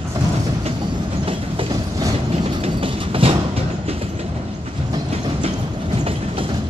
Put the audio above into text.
(no speech)